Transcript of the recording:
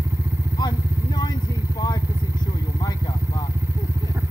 I'm 95% sure you'll make it, but.